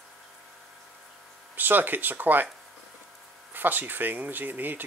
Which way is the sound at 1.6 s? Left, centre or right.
Right.